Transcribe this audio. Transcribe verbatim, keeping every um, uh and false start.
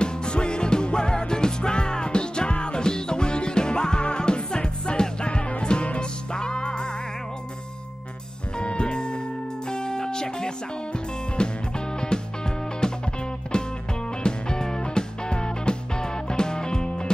Sweet is the word to describe this child. She's a wicked and wild and sexy. That's her style. Yeah. Now check this out.